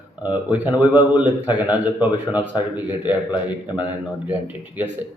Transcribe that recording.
ওইখানে ওইভাবে উল্লেখ থাকে না যে provisional certificate apply মানে not granted, ঠিক আছে।